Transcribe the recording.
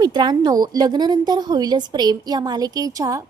मित्रांनो, लग्नानंतर होईलच प्रेम या मालिकेच्या.